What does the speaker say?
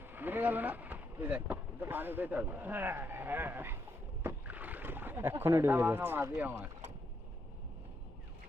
বেড়ে গেল না? এই দেখ, এটা পানি উঠে থাকবে। এক্ষুনি ডুবে যাচ্ছে। মাঝি আমার।